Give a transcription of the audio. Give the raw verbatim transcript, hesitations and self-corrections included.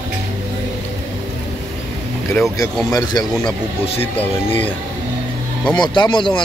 Creo que a comerse alguna pupusita venía. ¿Cómo estamos, don